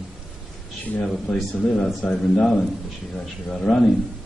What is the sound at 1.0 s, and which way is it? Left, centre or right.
A man's voice, centre.